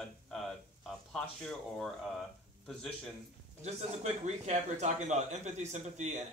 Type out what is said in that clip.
A posture or a position. Just as a quick recap, we're talking about empathy, sympathy, and